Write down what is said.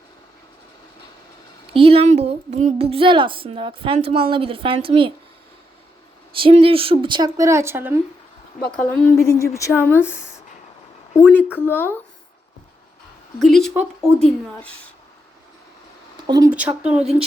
İyi lan bu. Bu güzel aslında. Bak, Phantom alınabilir. Phantom iyi. Şimdi şu bıçakları açalım. Bakalım birinci bıçağımız. Uniclaw Glitch Pop Odin var. Oğlum, bıçaktan Odin.